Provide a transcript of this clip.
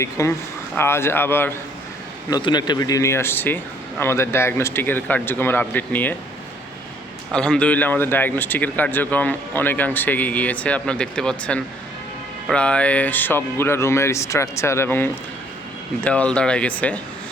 আলাইকুম। আজ আবার নতুন একটা ভিডিও নিয়ে আসছি আমাদের ডায়াগনস্টিকের কার্যক্রমের আপডেট নিয়ে। আলহামদুলিল্লাহ, আমাদের ডায়াগনস্টিকের কার্যক্রম অনেকাংশে এগিয়ে গিয়েছে। আপনারা দেখতে পাচ্ছেন প্রায় সবগুলো রুমের স্ট্রাকচার এবং দেওয়াল দাঁড়ায় গেছে।